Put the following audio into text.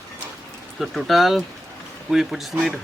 তো total 20-25 minute.